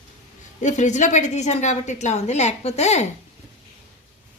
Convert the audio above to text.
ఇది ఫ్రిడ్జ్లో పెట్టి తీసాను కాబట్టి ఇట్లా ఉంది, లేకపోతే.